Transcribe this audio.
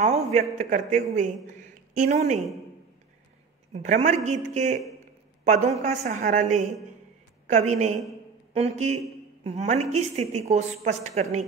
भाव व्यक्त करते हुए इन्होंने भ्रमर गीत के पदों का सहारा ले कवि ने उनकी मन की स्थिति को स्पष्ट करने।